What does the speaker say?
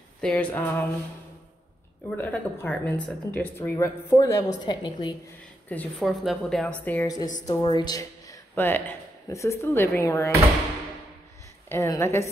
There's like apartments. I think there's 4 levels technically, because your fourth level downstairs is storage. But this is the living room. And like I